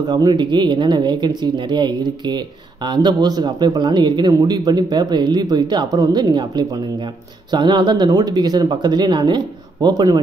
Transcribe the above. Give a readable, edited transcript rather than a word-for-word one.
கம்யூனிட்டிக்கு என்னென்ன வேகன்சி நிறையா இருக்குது, அந்த போஸ்ட்டுக்கு அப்ளை பண்ணலான்னு ஏற்கனவே முடிவு பண்ணி பேப்பரை எழுதி போயிட்டு அப்புறம் வந்து நீங்கள் அப்ளை பண்ணுங்கள். ஸோ அதனால தான் இந்த நோட்டிஃபிகேஷன் பக்கத்துலேயே நான் ஓப்பன்.